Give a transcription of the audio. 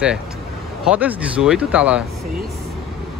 Certo. Rodas 18, tá lá. 6.